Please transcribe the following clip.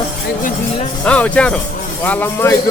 వచ్చారు వాళ్ళమ్మ ఇద్దరు.